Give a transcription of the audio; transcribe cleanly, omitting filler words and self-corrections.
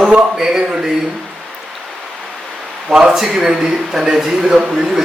സർവ്വ മേഖലകളുടെയും വളർച്ചയ്ക്ക് വേണ്ടി തന്റെ ജീവിതം ഒഴിഞ്ഞു.